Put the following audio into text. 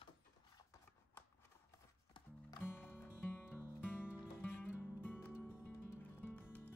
(no speech)